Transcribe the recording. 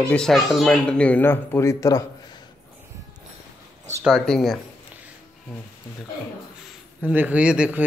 अभी सेटलमेंट नहीं हुई ना पूरी तरह, स्टार्टिंग है। देखो देखो ये देखो।